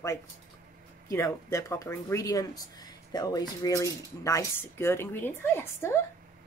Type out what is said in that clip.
Like, you know, they're proper ingredients. They're always really nice, good ingredients. Hi, Esther.